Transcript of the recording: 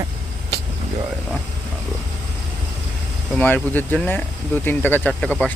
জয় মা। তো মায়ের পুজোর জন্যে 2-3 টাকা, 4 টাকা, 5।